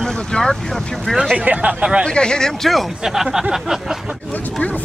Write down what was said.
In the dark, had a few beers. Yeah, right. I think I hit him too. It looks beautiful.